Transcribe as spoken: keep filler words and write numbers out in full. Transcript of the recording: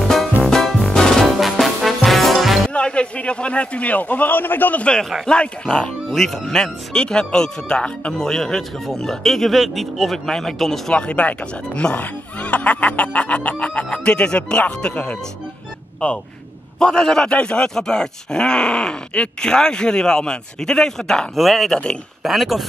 Like deze video voor een Happy Meal of een rode McDonald's burger. Like. Maar lieve mens, ik heb ook vandaag een mooie hut gevonden. Ik weet niet of ik mijn McDonald's vlag hierbij kan zetten. Maar dit is een prachtige hut. Oh. Wat is er met deze hut gebeurd? Ik krijg jullie wel, mensen. Wie dit heeft gedaan. Hoe werkt dat ding? Ben ik op